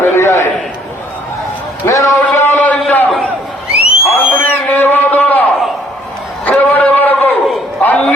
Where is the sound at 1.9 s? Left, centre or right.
Left.